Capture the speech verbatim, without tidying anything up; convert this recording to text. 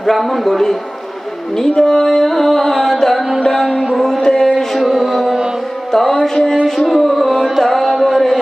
ব্রাহ্মণ বলি, নিদায়া দণ্ডং ভূতেষু তশেষু।